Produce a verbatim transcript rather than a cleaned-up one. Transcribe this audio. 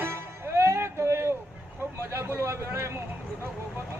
એ ગયો ખૂબ મજા બોલવા વેળા એમાં હું.